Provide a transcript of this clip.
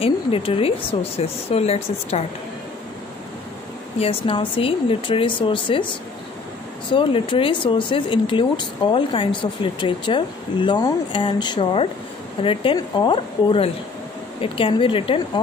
In literary sources. So let's start. Yes, now see literary sources. So literary sources includes all kinds of literature, long and short, written or oral. It can be written or